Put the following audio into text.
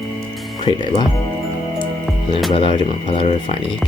Create လိုက်ပါ။ဆိုရင် brother ဒီမှာ brother ရဲ့ file တွေ။